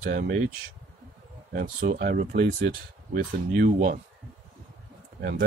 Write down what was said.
damaged, and so I replace it with a new one. And